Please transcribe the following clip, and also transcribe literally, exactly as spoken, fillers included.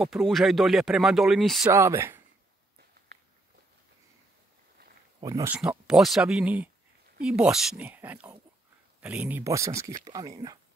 Pruža i dolje prema dolini Save, odnosno Posavini i Bosni, eno, liniji bosanskih planina.